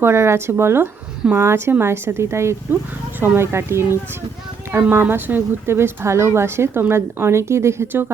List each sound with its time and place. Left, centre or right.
0.0 s a woman's voice: right